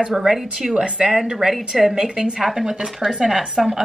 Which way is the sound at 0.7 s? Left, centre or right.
Right.